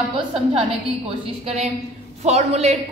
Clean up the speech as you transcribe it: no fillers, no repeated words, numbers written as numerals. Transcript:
आपको समझाने की कोशिश करें। फॉर्मुलेट।